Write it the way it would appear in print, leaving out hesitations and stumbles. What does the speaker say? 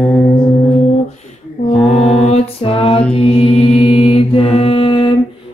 Od sad idem.